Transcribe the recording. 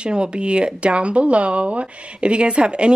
Will be down below. If you guys have any